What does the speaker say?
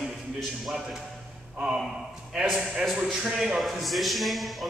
The conditioned weapon. As we're training our positioning on